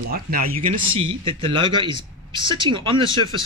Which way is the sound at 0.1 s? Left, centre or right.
Right.